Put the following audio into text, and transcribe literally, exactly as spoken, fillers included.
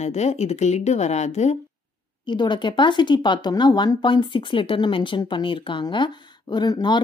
இதுக்கு லிட்டு வராது. இதோட கெப்பாசிட்டி பார்த்தோம்னா one point six லிட்டர்னு mention பண்ணியிருக்காங்க. ஒரு நார்மல்.